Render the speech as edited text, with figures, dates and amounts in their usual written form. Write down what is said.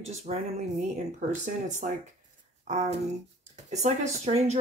Just randomly meet in person. It's like a stranger.